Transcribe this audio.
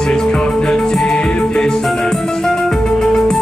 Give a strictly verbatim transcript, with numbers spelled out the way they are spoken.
Is cognitive dissonance.